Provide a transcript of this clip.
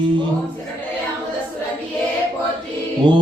ஓம் சிரட்டை அமுத சுரபியே போற்றி.